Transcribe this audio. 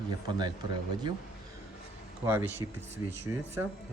Є панель приладів. Клавіші підсвічуються.